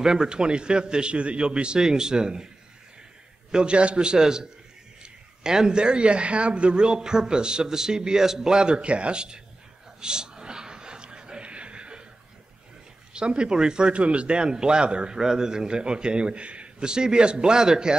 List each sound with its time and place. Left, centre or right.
0.0 s speech: centre
3.5 s speech: right
9.9 s a sound: centre
13.1 s speech: right